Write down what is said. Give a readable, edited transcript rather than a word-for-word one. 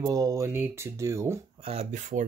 What we need to do before